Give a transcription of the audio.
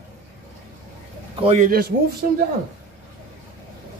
Call you just wolf some down.